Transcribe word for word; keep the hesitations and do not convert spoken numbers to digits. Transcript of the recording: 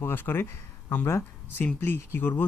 প্রকাশ করে। আমরা সিম্পলি কি করব?